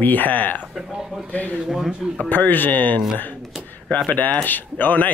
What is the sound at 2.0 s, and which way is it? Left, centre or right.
Speech, centre.